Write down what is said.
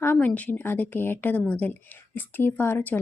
ആ മനുഷ്യൻ അത് കേട്ടത് മുതൽ ഇസ്തിഗ്ഫാർ.